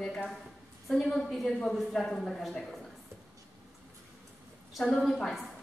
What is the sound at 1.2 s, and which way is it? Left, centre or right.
A woman's voice, centre.